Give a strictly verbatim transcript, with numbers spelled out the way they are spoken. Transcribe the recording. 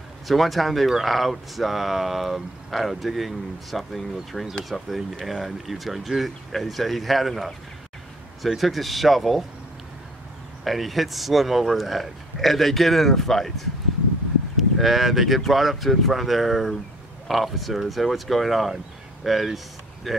So one time they were out, um, I don't know, digging something, latrines or something, and he was going, and he said he'd had enough. So he took his shovel and he hits Slim over the head. And they get in a fight. And they get brought up to in front of their officer and say, what's going on? And he's,